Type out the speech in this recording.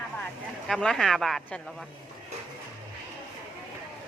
5 บาทจ้ะ กำละ5 บาทฉันแล้ววะ